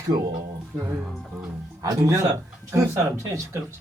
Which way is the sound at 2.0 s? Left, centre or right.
Right.